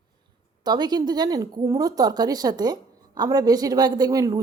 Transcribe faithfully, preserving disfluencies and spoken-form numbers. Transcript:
তবে কিন্তু জানেন, কুমড়োর তরকারির সাথে আমরা বেশিরভাগ দেখবেন।